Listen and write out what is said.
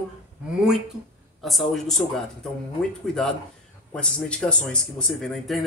muito a saúde do seu gato. Então, muito cuidado com essas medicações que você vê na internet.